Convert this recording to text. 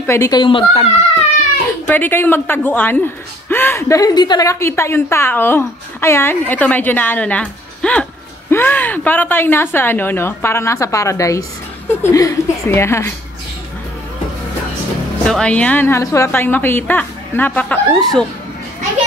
Pwede kayong magtaguan. Dahil hindi talaga kita yung tao. Ayan, ito medyo na ano na. Para tayong nasa ano, no? Para nasa paradise. So, yeah. So, ayan, halos wala tayong makita. Napakausok.